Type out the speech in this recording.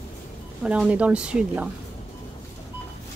Voilà, on est dans le sud là.